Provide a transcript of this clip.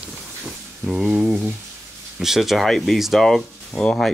Ooh, you're such a hype beast, dog. A little hype.